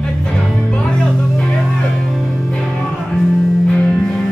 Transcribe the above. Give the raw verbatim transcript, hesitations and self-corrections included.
Egy, kettő, várjál, kettő!